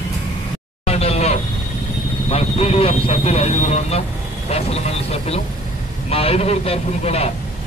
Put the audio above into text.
మండలిలో మన పీడీఎఫ్ సభ్యులు ఐదుగురు ఉన్నాం, శాసన మండలి సభ్యులు. మా ఐదుగురు తరఫున కూడా.